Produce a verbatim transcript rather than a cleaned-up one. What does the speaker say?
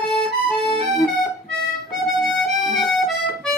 (no speech)